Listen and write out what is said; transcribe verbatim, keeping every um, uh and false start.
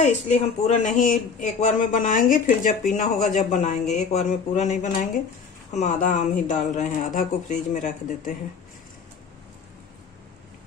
इसलिए हम पूरा नहीं एक बार में बनाएंगे, फिर जब पीना होगा जब बनाएंगे, एक बार में पूरा नहीं बनाएंगे। हम आधा आम ही डाल रहे हैं, आधा को फ्रिज में रख देते हैं।